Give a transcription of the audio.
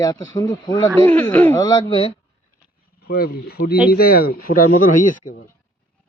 এত সুন্দর ফুলটা দেখতে ভালো লাগবে, ফুটিয়ে নিতে ফোটার মতন হয়েছে কেবল।